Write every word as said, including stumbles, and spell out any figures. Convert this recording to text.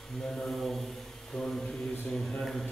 And then I'll go into using hand.